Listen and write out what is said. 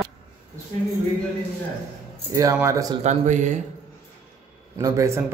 उसमें भी वीडियो ले रहा है। ये हमारे सुल्तान भाई है, इन्होंने बेसन।